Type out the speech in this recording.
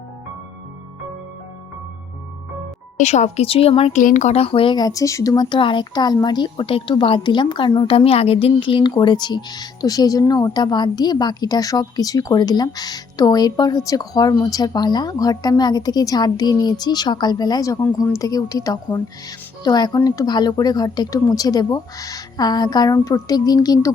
এই সব কিছুই আমার ক্লিন করা হয়ে গেছে, শুধুমাত্র আরেকটা আলমারি ওটা একটু বাদ দিলাম, কারণ ওটা আমি আগের দিন ক্লিন করেছি, তো সেই জন্য ওটা বাদ দিয়ে বাকিটা সব কিছুই করে দিলাম। তো এরপর হচ্ছে ঘর মোছার পালা। ঘরটা আমি আগে থেকেই ঝাড় দিয়ে নিয়েছি সকালবেলায় যখন ঘুম থেকে উঠি তখন। তো এখন একটু ভালো করে ঘরটা একটু মুছে দেবো, কারণ প্রত্যেক দিন কিন্তু।